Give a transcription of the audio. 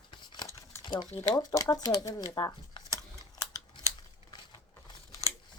여기도 똑같이 해줍니다.